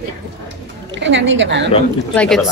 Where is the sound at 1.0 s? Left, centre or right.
Right.